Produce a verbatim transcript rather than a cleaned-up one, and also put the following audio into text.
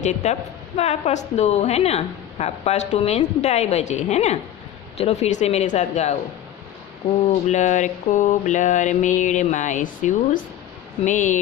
तक वापस दो, है ना। Half past to means ढाई बजे, है ना। चलो फिर से मेरे साथ गाओ। Cobbler cobbler made my shoes, made.